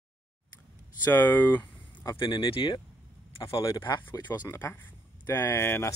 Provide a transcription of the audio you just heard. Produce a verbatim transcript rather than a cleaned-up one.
So I've been an idiot. I followed a path which wasn't the path. Then I